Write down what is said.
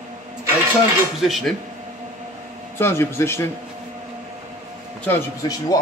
In terms of your positioning, what